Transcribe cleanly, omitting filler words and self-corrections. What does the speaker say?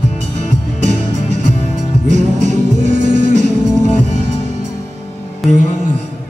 We're on the way home. Everyone.